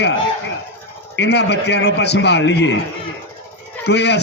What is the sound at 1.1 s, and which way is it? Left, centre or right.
A man's voice, left.